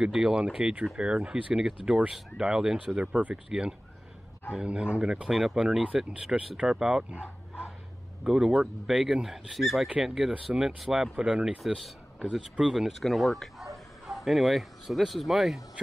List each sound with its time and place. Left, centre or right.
0.0 s speech: centre
7.1 s bow-wow: centre
8.2 s speech: centre
11.1 s speech: centre
11.4 s speech: centre